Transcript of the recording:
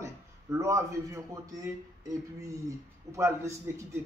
Lè w ap viv yon kote epi ou pral deside kite.